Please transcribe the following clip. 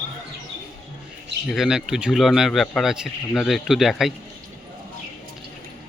এখানে একটু ঝুলনের ব্যাপার আছে, আপনাদের একটু দেখাই।